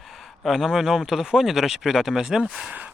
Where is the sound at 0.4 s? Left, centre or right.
Centre.